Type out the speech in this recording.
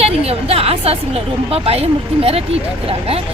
இங்க வந்து ஆசாசுங்களை ரொம்ப பயமுறுத்தி மிரட்டிட்டு இருக்கிறாங்க.